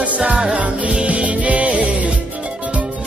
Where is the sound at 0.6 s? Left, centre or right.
Right.